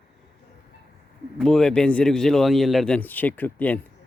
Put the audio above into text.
Bu ve benzeri güzel olan yerlerden çiçek kökleyen.